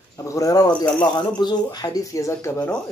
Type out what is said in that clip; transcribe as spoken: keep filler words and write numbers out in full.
አቡ ሁረይራ ረዲየላሁ አንሁ ብዙ ሐዲስ የዘገበ ነው።